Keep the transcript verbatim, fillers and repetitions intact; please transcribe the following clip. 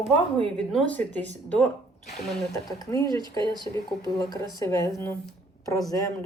Повагою відноситись до. Тут у мене така книжечка, я собі купила красивезну про землю.